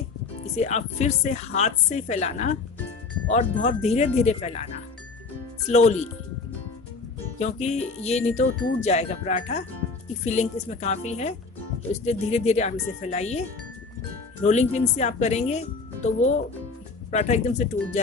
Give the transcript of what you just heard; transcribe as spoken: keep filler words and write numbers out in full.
इसे आप फिर से हाथ से फैलाना और बहुत धीरे धीरे फैलाना, स्लोली, क्योंकि ये नहीं तो टूट जाएगा पराठा की फिलिंग इसमें काफ़ी है, तो इसलिए धीरे धीरे आप इसे फैलाइए। रोलिंग पिन से आप करेंगे तो वो पराठा एकदम से टूट जाएगा।